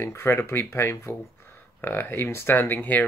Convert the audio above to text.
Incredibly painful. Even standing here.